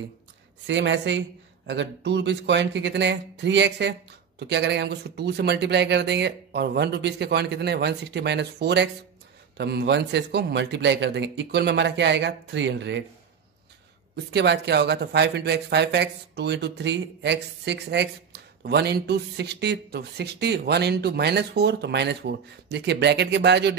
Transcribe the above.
Same ऐसे ही अगर 2 rupees coin के कितने हैं, 3x है, तो क्या करेंगे, हमको उसको 2 से मल्टीप्लाई कर देंगे। और 1 रुपीज़ के कॉइन कितने हैं, 160 माइनस 4x, तो हम 1 से इसको मल्टीप्लाई कर देंगे। इक्वल में हमारा क्या आएगा, 300। उसके बाद क्या होगा, तो 5 into x 5x, 2 into 3x 6x, तो 1 इंटू 60 तो 60, 1 इंटू -4 तो -4। देखिए ब्रैकेट के बाद जो